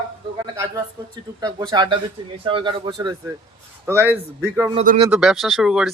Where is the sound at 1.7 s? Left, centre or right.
Centre.